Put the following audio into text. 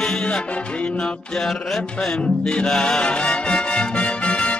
Y no te arrepentirás.